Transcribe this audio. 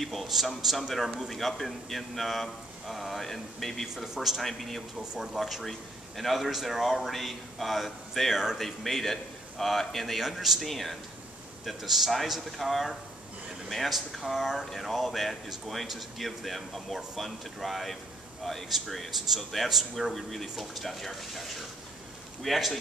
People, some that are moving up and maybe for the first time being able to afford luxury, and others that are already there, they've made it, and they understand that the size of the car and the mass of the car and all that is going to give them a more fun to drive experience. And so that's where we really focused on the architecture. We actually